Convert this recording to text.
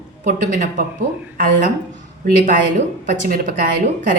పొట్టు మినప్పప్పు, అల్లం, ఉల్లిపాయలు, పచ్చిమిరపకాయలు,